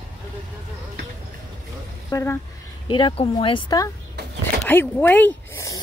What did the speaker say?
¿Verdad? Mira como esta. ¡Ay, güey!